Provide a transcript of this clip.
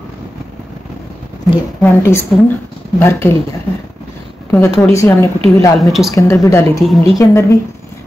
ये 1 टीस्पून भर के लिया है, क्योंकि थोड़ी सी हमने कुटी हुई लाल मिर्च उसके अंदर भी डाली थी, इमली के अंदर भी।